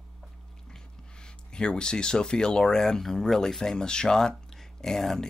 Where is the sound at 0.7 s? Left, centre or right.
Centre.